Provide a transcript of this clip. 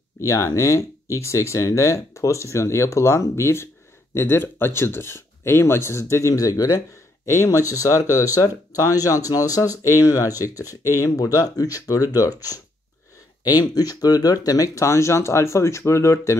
Yani x ekseniyle pozitif yönde yapılan bir nedir? Açıdır. Eğim açısı dediğimize göre eğim açısı arkadaşlar tanjantını alırsanız eğimi verecektir. Eğim burada 3 bölü 4. Eğim 3 bölü 4 demek tanjant alfa 3 bölü 4 demek.